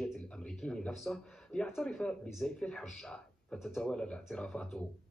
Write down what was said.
الأمريكي نفسه ليعترف بزيف الحجة، فتتوالى الاعترافات.